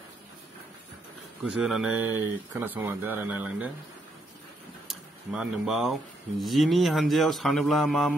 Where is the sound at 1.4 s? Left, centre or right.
Centre.